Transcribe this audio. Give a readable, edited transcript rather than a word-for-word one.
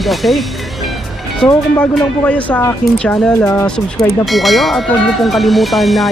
Okay? So kung bago lang po kayo sa aking channel, subscribe na po kayo at huwag niyo pong kalimutan na